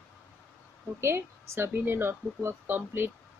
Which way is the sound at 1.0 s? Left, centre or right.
Right.